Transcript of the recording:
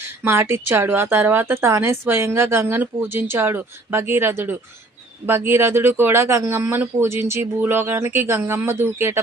మాటిచ్చాడు. ఆ తర్వాత తానే స్వయంగా గంగను పూజించాడు భగీరథుడు. భగీరథుడు కూడా గంగమ్మను పూజించి భూలోకానికి గంగమ్మ దూకేటప్పుడు.